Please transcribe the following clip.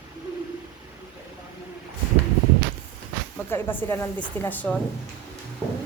Magkaiba sila ng destinasyon.